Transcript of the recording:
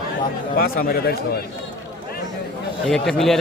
পাঁচ মেরে দাঁড়িয়ে হয়। এই একটা প্লেয়ার।